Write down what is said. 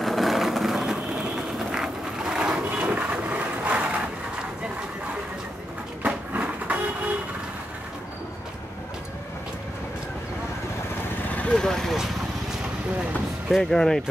के गर्ने?